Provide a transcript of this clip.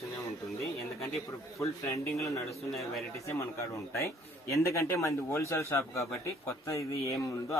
ఉంటుంది. ఎందుకంటే ఇప్పుడు ఫుల్ ట్రెండింగ్ లో నడుస్తున్న వెరైటీస్ మన కాడ ఉంటాయి. ఎందుకంటే మనది హోల్సేల్ షాప్ కాబట్టి కొత్త ఇది ఏముందో.